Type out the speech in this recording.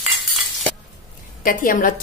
กระเทียมเรา